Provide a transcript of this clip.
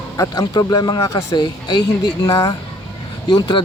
At ang problema nga kasi ay hindi na yung